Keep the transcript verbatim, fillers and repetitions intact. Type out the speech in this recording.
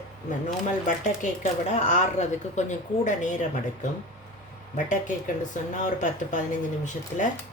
Normal butter கேக்கை விட ஆறுறதுக்கு கொஞ்சம் கூட நேரம் எடுக்கும். பட்டர் கேக்குன்னு சொன்னால் ஒரு பத்து பதினஞ்சு நிமிஷத்தில்.